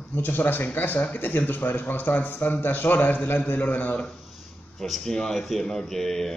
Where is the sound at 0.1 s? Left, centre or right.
Left.